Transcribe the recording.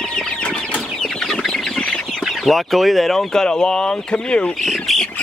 Luckily, they don't got a long commute.